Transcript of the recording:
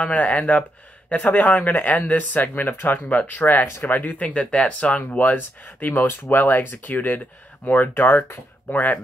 I'm going to end up. That's probably how I'm going to end this segment of talking about tracks, because I do think that that song was the most well-executed, more dark, more